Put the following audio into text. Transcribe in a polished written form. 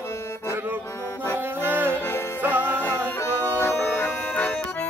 Te rogno na saro.